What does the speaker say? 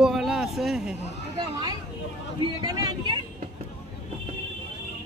আছে।